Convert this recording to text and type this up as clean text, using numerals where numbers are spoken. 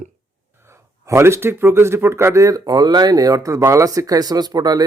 Holistic progress report কার্ডের অনলাইনে অর্থাৎ বাংলা শিক্ষা SMS পোর্টালে।